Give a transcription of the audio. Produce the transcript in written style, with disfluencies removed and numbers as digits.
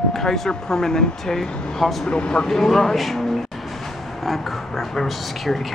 Kaiser Permanente Hospital parking garage. Ah, crap, there was a security